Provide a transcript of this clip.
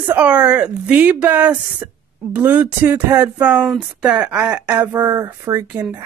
These are the best Bluetooth headphones that I ever freaking